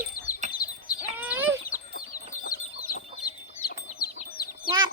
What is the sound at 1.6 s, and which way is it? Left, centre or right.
Chicken, left.